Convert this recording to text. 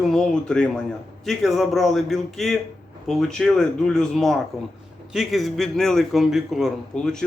Умов утримання. Тільки забрали білки, получили дулю з маком. Тільки збіднили комбікорм, получили.